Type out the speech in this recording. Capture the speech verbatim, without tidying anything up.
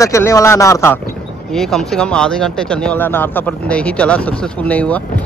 तक चलने वाला अनार था ये, कम से कम आधे घंटे चलने वाला अनार था, पर नहीं चला, सक्सेसफुल नहीं हुआ।